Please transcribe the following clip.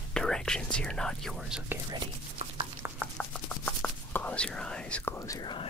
Directions here, not yours. Okay, ready? Close your eyes, close your eyes.